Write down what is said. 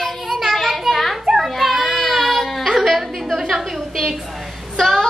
Kinesa. Yan. Meron din daw siyang cutics. So,